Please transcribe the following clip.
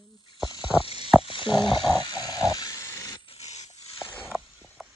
So.